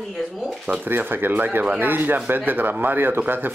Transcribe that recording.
Μου. Τα τρία φακελάκια βανίλια, 5 γραμμάρια το κάθε.